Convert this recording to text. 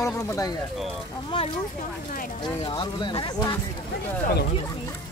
மாட்டாங்க. அம்மா லூஸ். ஆர்வம் எனக்கு ஃபோன் பண்ணி.